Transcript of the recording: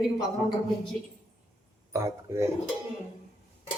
11:30 மணிக்கு. பாக்கு.